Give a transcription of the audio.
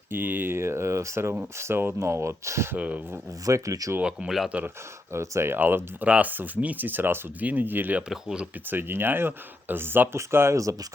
І все одно от, виключу акумулятор цей. Але раз в місяць, раз у 2 неділі я приходжу, підсоєдиняю, запускаю.